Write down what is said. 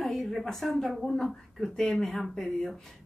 A ir repasando algunos que ustedes me han pedido.